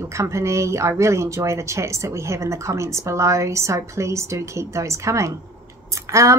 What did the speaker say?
Your company. I really enjoy the chats that we have in the comments below, so please do keep those coming.